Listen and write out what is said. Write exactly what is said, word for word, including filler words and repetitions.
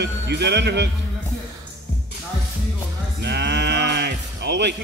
Use that underhook. Nice single, nice single. Nice. All the way.